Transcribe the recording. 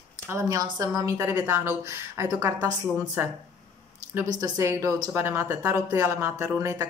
Ale měla jsem vám ji tady vytáhnout a je to karta slunce. Kdo byste si, kdo třeba nemáte taroty, ale máte runy, tak